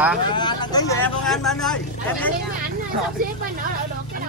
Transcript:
Anh đăng ký về em luôn anh bên ơi. Em đi. Ảnh sắp xếp bên nữa được.